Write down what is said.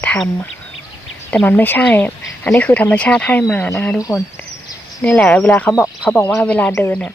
ทำ แต่มันไม่ใช่ อันนี้คือธรรมชาติให้มานะคะ ทุกคน นี่แหละเวลาเขาบอกว่าเวลาเดินอ่ะ